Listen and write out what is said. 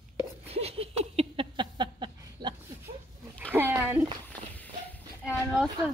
And most of